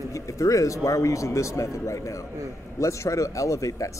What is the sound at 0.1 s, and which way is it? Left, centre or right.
A man's voice, left.